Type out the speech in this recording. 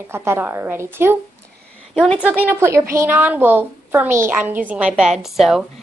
Cut that out already too. You'll need something to put your paint on. Well, for me, I'm using my bed, so.